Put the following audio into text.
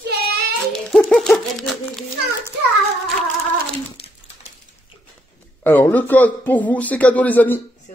Arrête de rêver. Alors, le code pour vous, c'est cadeau, les amis.